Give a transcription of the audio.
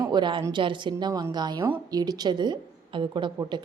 ஒரு 5-6 சின்ன வெங்காயம் இடித்தது அது கூட போட்டு.